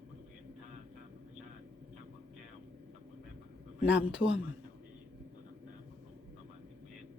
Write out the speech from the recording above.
น้ำท่วม